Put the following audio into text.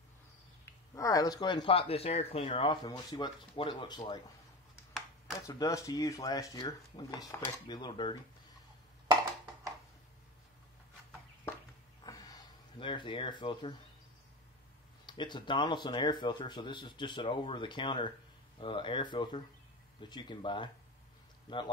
Alright, let's go ahead and pop this air cleaner off and we'll see what it looks like. Got some dust to use last year. Wouldn't be expected to be a little dirty. There's the air filter. It's a Donaldson air filter, so this is just an over-the-counter air filter that you can buy. Not